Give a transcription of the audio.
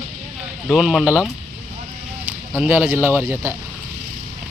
డోన్ మండలం, నంద్యాల జిల్లా వారి జత.